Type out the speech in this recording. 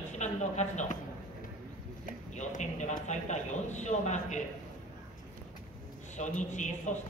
1番の勝野、予選では最多4勝マーク、初日そして。